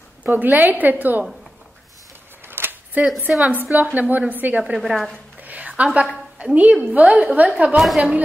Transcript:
Poglejte to. Saj vam sploh ne morem vsega prebrati. Ampak ni velika božja milost.